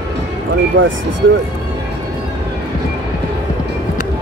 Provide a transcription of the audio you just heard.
Money bless. Let's do it.